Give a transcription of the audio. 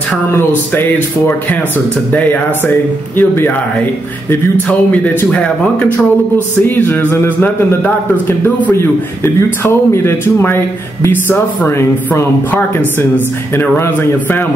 Terminal stage 4 cancer today, I say you'll be all right. If you told me that you have uncontrollable seizures and there's nothing the doctors can do for you, if you told me that you might be suffering from Parkinson's and it runs in your family,